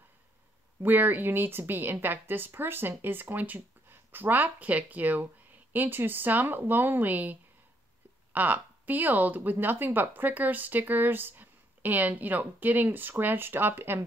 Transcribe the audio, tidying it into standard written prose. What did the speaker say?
where you need to be. In fact, this person is going to drop kick you into some lonely field with nothing but prickers, stickers, and, you know, getting scratched up and